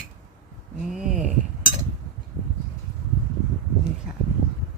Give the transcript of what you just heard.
นี่ นี่ค่ะ